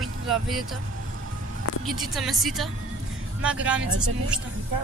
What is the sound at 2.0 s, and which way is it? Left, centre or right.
Speech, centre.